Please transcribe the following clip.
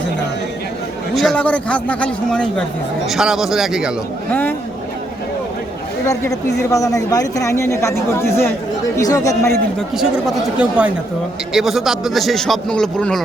না বুঝে করে খাস না, খালি সমানেই বাড়তেছে। সারা বছর একই গেল। হ্যাঁ, এবার কি একটা পিজের বাজার নাকি বাইরে থেকে আনিয়ে আনিয়ে গাদি করতেছে, কৃষক এক মারি দিল তো, কৃষকের কথা তো কেউ কয় না তো। এবছর তো আপনাদের সেই স্বপ্নগুলো পূরণ হলো।